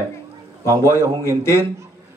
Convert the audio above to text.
Mangboi jong hung in tin,